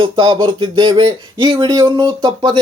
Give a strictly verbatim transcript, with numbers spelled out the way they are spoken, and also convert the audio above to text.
ಬರುತ್ತಿದ್ದೇವೆ. ಈ ವಿಡಿಯೋವನ್ನು ತಪ್ಪದೆ.